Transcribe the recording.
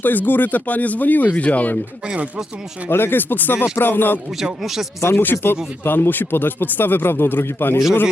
Tutaj z góry te panie dzwoniły, widziałem. Panie, po prostu muszę. Ale jaka jest podstawa wiedzieć, kto prawna? Brał udział, muszę spisać uczestników. Pan musi podać podstawę prawną, drogi panie. Nie Muszę może.